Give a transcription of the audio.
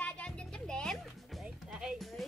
Cho anh Vinh chấm điểm. Đây.